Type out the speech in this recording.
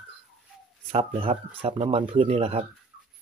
ซับเลยครับซับน้ำมันพืชนี่แหละครับ